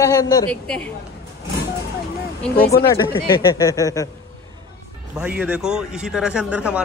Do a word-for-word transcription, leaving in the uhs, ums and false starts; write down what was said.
है अंदर? देखते हैं। कोकोनट। भाई ये देखो, इसी तरह से अंदर सामान।